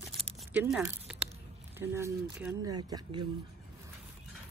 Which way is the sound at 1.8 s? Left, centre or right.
Centre.